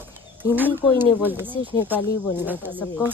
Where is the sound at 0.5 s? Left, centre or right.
Centre.